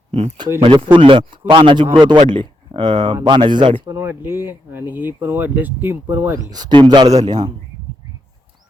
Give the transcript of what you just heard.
म्हणजे फुल पानाची ग्रोथ वाढली, पानाची जाडी पण वाढली आणि ही पण वाढली, स्टीम पण वाढली. स्टीम जाड झाली. हां.